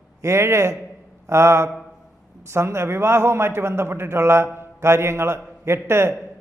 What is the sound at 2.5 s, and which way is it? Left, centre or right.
A man's voice, right.